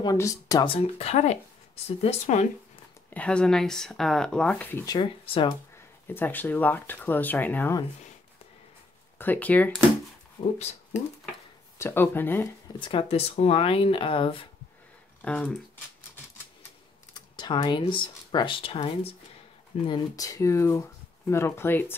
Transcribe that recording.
One just doesn't cut it. So this one, it has a nice lock feature. So it's actually locked closed right now. And click here, oops, to open it. It's got this line of tines, brush tines, and then two metal plates.